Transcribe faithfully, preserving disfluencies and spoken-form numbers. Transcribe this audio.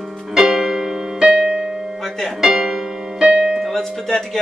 Like that. Now let's put that together.